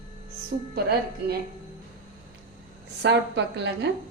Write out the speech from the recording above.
சூப்பராக இருக்குங்க. சாப்பிட்டு பார்க்கலாங்க.